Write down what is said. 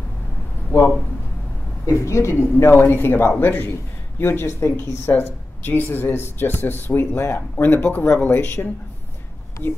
Well, if you didn't know anything about liturgy, you would just think he says Jesus is just a sweet lamb. Or in the book of Revelation,